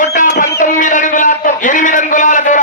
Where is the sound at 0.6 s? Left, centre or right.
Left.